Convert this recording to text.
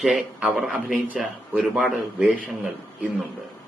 പക്ഷേ അവർ അഭിനയിച്ച ഒരുപാട് വേഷങ്ങൾ ഇന്നുണ്ട്.